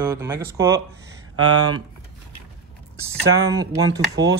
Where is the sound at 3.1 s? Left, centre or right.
Centre.